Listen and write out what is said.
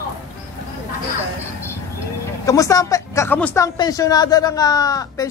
Kamusta ang pensyonada ng